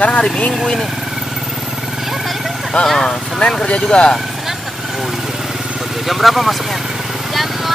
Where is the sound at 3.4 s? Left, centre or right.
Left.